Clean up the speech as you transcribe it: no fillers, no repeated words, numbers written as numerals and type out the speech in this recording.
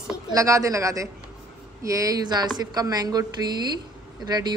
लगा दे लगा दे। ये यूज़ारसिफ का mango tree ready.